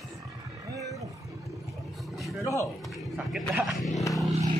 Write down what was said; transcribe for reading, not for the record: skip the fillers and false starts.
Aduh, sakit dah.